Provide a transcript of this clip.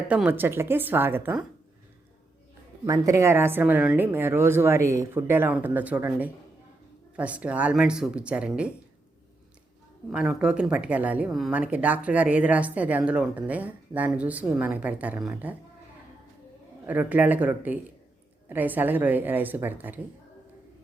ముచ్చట్లకి స్వాగతం. మంత్రి గారి ఆశ్రమం నుండి మేము రోజువారీ ఫుడ్ ఎలా ఉంటుందో చూడండి. First almonds చూపించారండి. మనం టోకెన్ పట్టుకెళ్ళాలి. మనకి డాక్టర్ గారు ఏది రాస్తే అది అందులో ఉంటుంది. దాన్ని చూసి మనకి పెడతారనమాట. రొట్టెలకి రొట్టి, రైస్ వాళ్ళకి రైస్ పెడతారు.